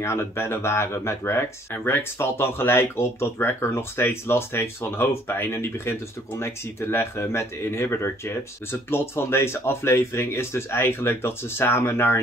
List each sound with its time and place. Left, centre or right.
0.0 s speech: left